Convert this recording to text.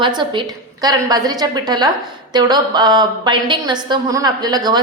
गव्हाचं पीठ, कारण बाजरीच्या पिठाला तेवढं बाइंडिंग नसतं, म्हणून आपल्याला गव्हाचं.